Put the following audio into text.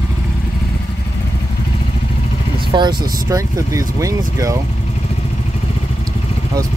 As far as the strength of these wings go, I was